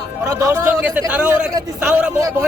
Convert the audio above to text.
ওরা 10 জন গেছে, তাও ওরা।